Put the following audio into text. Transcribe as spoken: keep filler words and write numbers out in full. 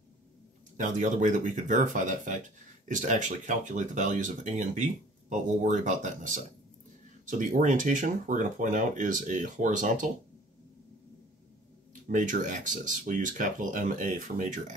Now, the other way that we could verify that fact is to actually calculate the values of A and B, but we'll worry about that in a sec. So the orientation we're going to point out is a horizontal major axis. We'll use capital M A for major